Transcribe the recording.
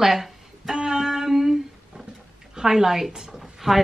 Highlight.